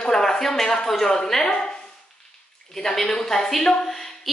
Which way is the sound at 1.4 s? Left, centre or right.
Left.